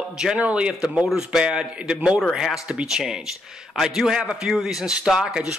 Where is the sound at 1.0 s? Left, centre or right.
Centre.